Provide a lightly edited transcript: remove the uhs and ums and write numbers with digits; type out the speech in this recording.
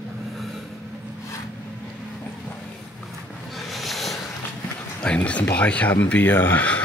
In diesem Bereich haben wir